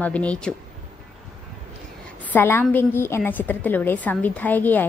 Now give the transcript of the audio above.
അഭിനയിച്ചു. സലാം വെങ്കി എന്ന ചിത്രത്തിലൂടെ സംവിധായികയായി.